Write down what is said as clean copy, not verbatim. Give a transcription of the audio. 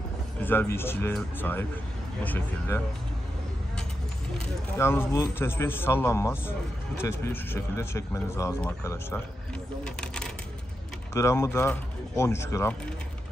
Güzel bir işçiliğe sahip bu şekilde. Yalnız bu tesbih sallanmaz. Bu tespihi şu şekilde çekmeniz lazım arkadaşlar. Gramı da 13 gram.